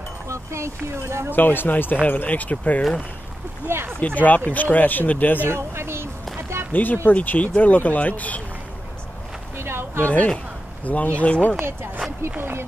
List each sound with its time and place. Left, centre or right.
0.3 s speech: right
1.3 s speech: left
3.6 s speech: right
4.0 s speech: left
5.5 s speech: right
6.7 s speech: left
9.6 s a sound: right
10.0 s speech: left
10.3 s a sound: left
11.1 s speech: left
11.5 s speech: right